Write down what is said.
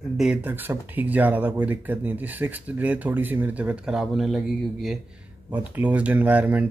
Day तक सब ठीक जा रहा था, कोई दिक्कत नहीं थी। 6th day थोड़ी सी मेरी तबीयत ख़राब होने लगी क्योंकि ये बहुत क्लोज्ड एनवायरनमेंट।